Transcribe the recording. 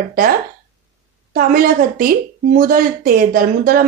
தமிழகத்தின் முதல் தேர்தல்.